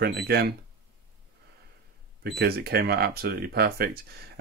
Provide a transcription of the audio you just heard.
Print again, because it came out absolutely perfect.